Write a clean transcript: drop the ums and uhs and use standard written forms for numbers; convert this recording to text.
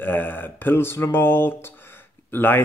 Pilsner malt, light.